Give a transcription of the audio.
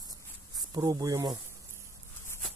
Спробуємо.